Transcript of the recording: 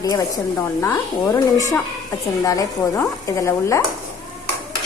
அப்படியே வச்சுருந்தோம்னா ஒரு நிமிஷம் வச்சுருந்தாலே போதும். இதில் உள்ள